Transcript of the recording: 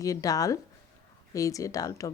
ডাল, এই যে ডাল।